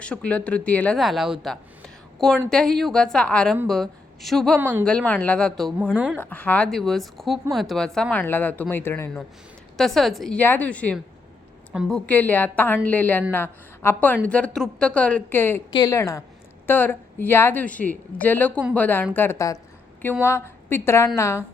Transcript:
शुक्ल तृतीयेला झाला होता. कोणत्याही युगाचा आरंभ शुभ मंगल मानला जातो, म्हणून हा दिवस खूप महत्त्वाचा मानला जातो मैत्रिणींनो. तसंच या दिवशी भुकेल्या तहानलेल्यांना आपण जर तृप्त केलं ना, तर या दिवशी जलकुंभदान करतात किंवा पितरांना.